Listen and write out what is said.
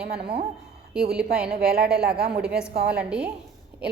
మనము ఈ ఉల్లిపాయను వేలాడేలాగా ముడివేసుకోవాలండి.